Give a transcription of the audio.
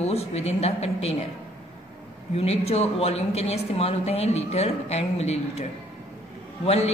Within the container. Unit जो volume के लिए इस्तेमाल होते हैं litre and millilitre. 1।